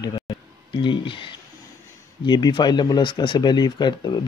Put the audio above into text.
ये भी phylum Mollusca से बिलीव करता।